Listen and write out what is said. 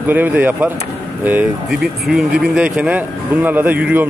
Görevi de yapar. Suyun dibindeyken bunlarla da yürüyor.